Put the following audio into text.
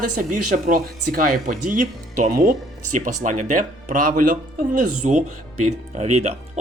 Більше про цікаві події, тому всі посилання де правильно внизу під відео.